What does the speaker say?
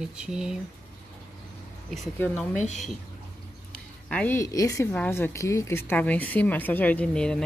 Bonitinho. Esse aqui eu não mexi. Aí, esse vaso aqui, que estava em cima, essa jardineira, né?